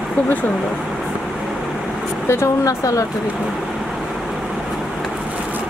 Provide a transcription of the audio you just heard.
খুবই সুন্দর। তো এটা ওড়না সালোয়ারটা দেখুন।